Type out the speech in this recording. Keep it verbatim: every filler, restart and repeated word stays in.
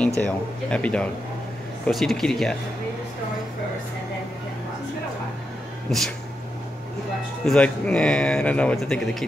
Tail. Happy dog. Go see the kitty cat. Read the story first, and then you can watch. He's like, nah, I don't know what to think of the kitty.